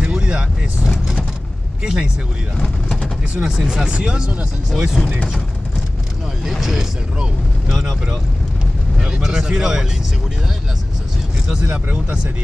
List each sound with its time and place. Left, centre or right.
0.0 s vehicle: centre
0.8 s speech: centre
2.5 s speech: centre
3.4 s speech: centre
6.4 s speech: centre
11.7 s speech: right